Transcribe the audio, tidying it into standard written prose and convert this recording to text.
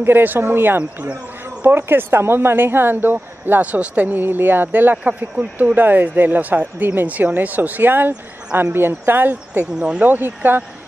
Ingreso muy amplio, porque estamos manejando la sostenibilidad de la caficultura desde las dimensiones social, ambiental, tecnológica.